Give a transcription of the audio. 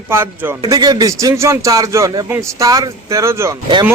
5 জন। এদিকে ডিস্টিংশন 4 জন এবং স্টার 13 জন।